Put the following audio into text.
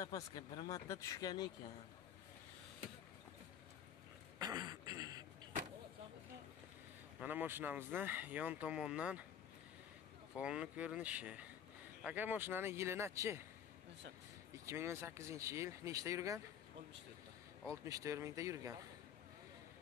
Запаска bir marta tushgan ekan. Mana mashinamizni yon tomondan polni ko'rinishi. Aka, mashinani yili nechi? 18. 2018-yil. Nechta yurgan? 64 ta. 64 mingta yurgan.